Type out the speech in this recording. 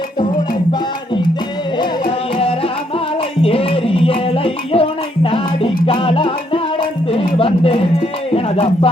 துணை பணிந்தே. ஏறாமலை ஏறி ஏழையோனை நாடி காலால் நடந்து வந்தேன். எனதப்பா.